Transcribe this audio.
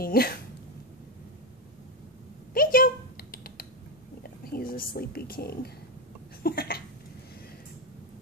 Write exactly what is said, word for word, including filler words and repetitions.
Thank you. Yeah, he's a sleepy king.